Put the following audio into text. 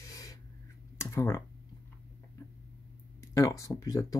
Enfin voilà. Alors, sans plus attendre.